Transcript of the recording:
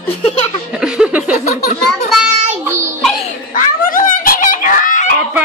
Papaji.